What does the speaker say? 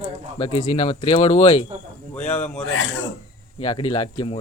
બાકી જેનામાં ત્રેવડ હોય આવે મોરે મોરો. એ આકડી લાગતી મોર.